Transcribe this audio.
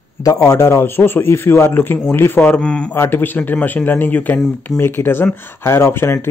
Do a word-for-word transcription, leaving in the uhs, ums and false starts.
the order also. So if you are looking only for um, artificial intelligence machine learning, you can make it as an higher option entry.